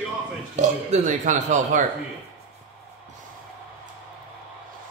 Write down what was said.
Then they kind of fell apart.